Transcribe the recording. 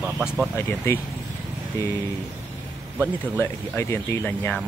Và Passport AT&T. Thì vẫn như thường lệ thì AT&T là nhà.